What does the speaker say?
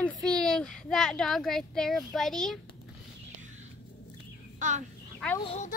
I'm feeding that dog right there, Buddy. I will hold